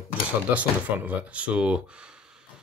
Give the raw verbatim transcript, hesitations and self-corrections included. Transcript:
Just had this on the front of it. So.